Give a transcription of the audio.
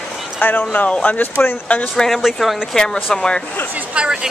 I don't know. I'm just randomly throwing the camera somewhere. She's pirate.